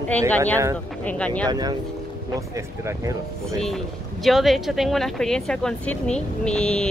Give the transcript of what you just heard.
Engañando, engañando. Engañan los extranjeros. Por Sí, eso. Yo de hecho tengo una experiencia con Sydney, mi